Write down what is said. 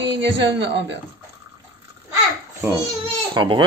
I niedzielny obiad. Co? Schabowe?